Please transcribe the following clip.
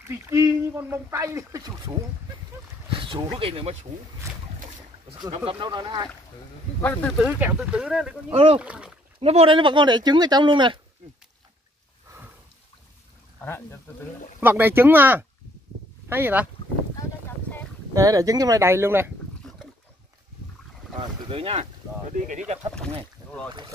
Thì chi như con mông tay đi, sú cái nữa mà sú. Cầm đâu nó hai. Con từ từ kẹo từ từ đó để có. Ừ, nó vô đây nó vẫn còn để trứng ở trong luôn nè. Vật đầy trứng mà. Hay gì ta? Đây để trứng trong này đầy luôn nè. Từ từ nha. Đi cái đi cho thấp xuống này.